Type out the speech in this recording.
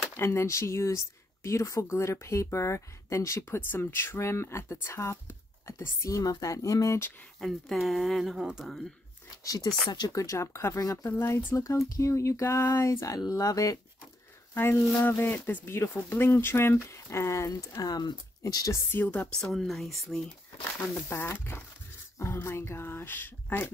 And then she used beautiful glitter paper. Then she put some trim at the top, at the seam of that image. And then, hold on. She did such a good job covering up the lights. Look how cute, you guys. I love it. I love it. This beautiful bling trim. And it's just sealed up so nicely on the back. Oh my gosh.